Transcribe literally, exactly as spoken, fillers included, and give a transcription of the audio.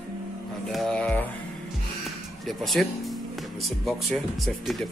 Ada deposit, deposit box ya, safety deposit.